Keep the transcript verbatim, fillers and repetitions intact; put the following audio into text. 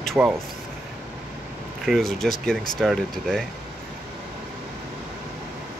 twelfth. Crews are just getting started today.